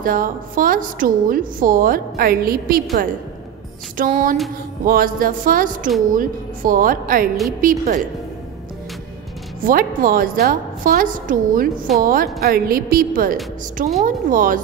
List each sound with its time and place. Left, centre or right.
0.0 s a woman's voice: right
9.6 s a woman's voice: right